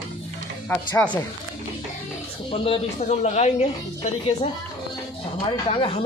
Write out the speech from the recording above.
अच्छा से। इसको 15-20 तक हम लगाएंगे इस तरीके से। तो हमारी टांगें।